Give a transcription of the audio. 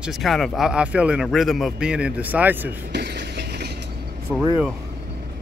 Just kind of, I fell in a rhythm of being indecisive, for real.